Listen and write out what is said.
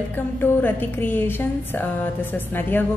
Welcome to Rathi Creations. This is Nadiya.